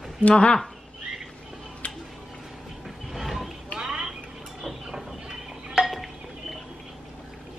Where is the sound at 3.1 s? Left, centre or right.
Centre.